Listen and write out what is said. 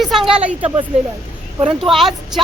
सांगायला इथं बसलेलो आहे. परंतु आज.